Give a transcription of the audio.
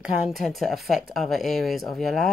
can tend to affect other areas of your life.